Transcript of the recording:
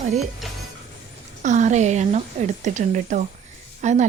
ഒരു 6-7 എണ്ണം എടുത്തിട്ടുണ്ട് കേട്ടോ. അത്.